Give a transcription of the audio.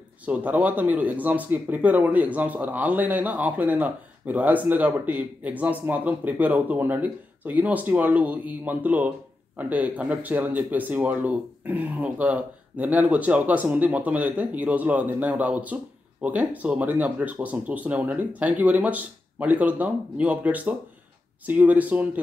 So తర్వాత మీరు ఎగ్జామ్స్కి ప్రిపేర్ అవ్వండి. ఎగ్జామ్స్ ఆన్లైన్ అయినా ఆఫ్లైన్ అయినా మీరు రాయాల్సిందే కాబట్టి ఎగ్జామ్స్ మాత్రం ప్రిపేర్ అవుతూ ఉండండి. సో యూనివర్సిటీ వాళ్ళు ఈ మంత్లో అంటే కండక్ట్ చేయాలని చెప్పేసి వాళ్ళు ఒక నిర్ణయానికి వచ్చే అవకాశం ఉంది. మొత్తం మీద అయితే ఈ రోజులో నిర్ణయం రావచ్చు. ఓకే, సో మరిన్ని అప్డేట్స్ కోసం చూస్తూనే ఉండండి. Thank you very much. మళ్ళీ కలుద్దాం new అప్డేట్స్తో. See you very soon.